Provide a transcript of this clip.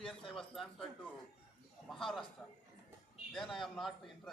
Years I was transferred to Maharashtra. Then I am not interested.